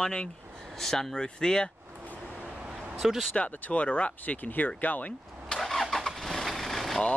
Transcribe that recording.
Sunroof there. So we'll just start the Toyota up so you can hear it going. Oh.